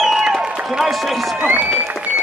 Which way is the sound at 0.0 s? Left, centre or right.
Centre.